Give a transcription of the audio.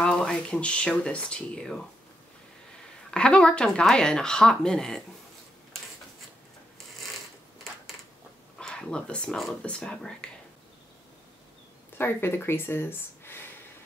How I can show this to you. I haven't worked on Gaia in a hot minute. Oh, I love the smell of this fabric. Sorry for the creases.